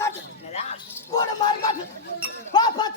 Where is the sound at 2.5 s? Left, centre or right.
Centre.